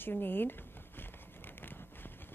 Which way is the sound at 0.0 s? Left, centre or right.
Left.